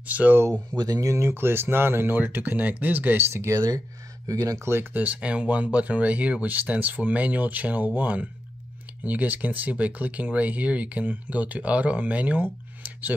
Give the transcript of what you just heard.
So with the new Nucleus Nano, in order to connect these guys together, we're gonna click this M1 button right here, which stands for manual channel 1. And you guys can see by clicking right here, you can go to auto or manual. So